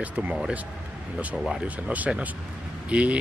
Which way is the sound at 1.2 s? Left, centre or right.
Centre.